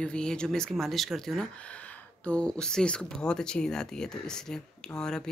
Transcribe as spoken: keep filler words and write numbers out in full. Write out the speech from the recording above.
हुई है। जो मैं इसकी मालिश करती हूँ ना तो उससे इसको बहुत अच्छी नींद आती है, तो इसलिए। और अभी।